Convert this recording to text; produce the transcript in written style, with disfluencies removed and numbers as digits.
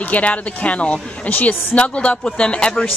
Get out of the kennel, and she has snuggled up with them ever